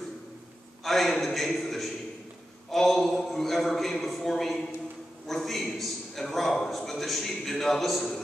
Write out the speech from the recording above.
I am the gate for the sheep. All who ever came before me were thieves and robbers, but the sheep did not listen to them.